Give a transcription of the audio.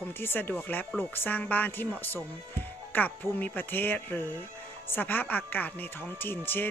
มที่สะดวกและปลูกสร้างบ้านที่เหมาะสมกับภูมิประเทศหรือสภาพอากาศในท้องถิ่นเช่น